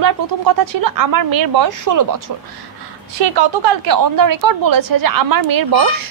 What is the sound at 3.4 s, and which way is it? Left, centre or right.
A woman's voice, right.